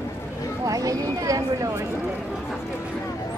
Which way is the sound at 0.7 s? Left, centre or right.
Right.